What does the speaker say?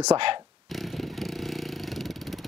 صح.